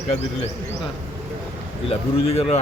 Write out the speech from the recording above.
ಬೇಕಾದಿರಲಿ, ಇಲ್ಲಿ ಅಭಿವೃದ್ಧಿಗರ.